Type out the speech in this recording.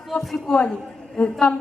Хлопці коні. Там.